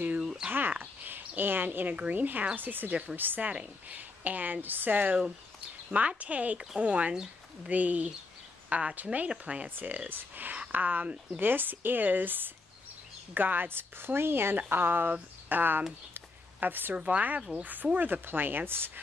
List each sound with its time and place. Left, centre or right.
0.2 s a sound: centre
0.5 s a woman's voice: right
5.9 s speech: right
9.8 s a woman's voice: right
14.7 s speech: right
16.1 s a sound: right
16.9 s speech: right
17.4 s speech: right
17.9 s speech: right